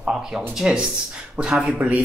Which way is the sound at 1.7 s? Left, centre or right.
Right.